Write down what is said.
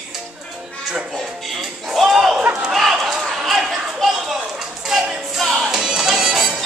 Triple E. Oh, Mama! I hit the mother lode. Step inside.